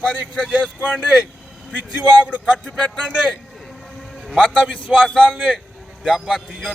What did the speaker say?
పరీక్ష చేసుకోండి, పిచ్చివాగుడు కట్టు పెట్టండి, మత విశ్వాసాల్ని దెబ్బ తీయ.